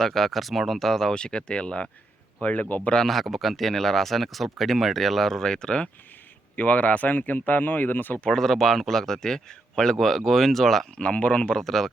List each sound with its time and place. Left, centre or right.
0.0 s speech: centre
1.1 s speech: left
2.4 s a man's voice: left
3.1 s speech: centre
5.4 s speech: left
6.6 s speech: left
8.3 s speech: centre
9.2 s a man's voice: left
10.0 s speech: centre
10.9 s speech: left
11.5 s speech: centre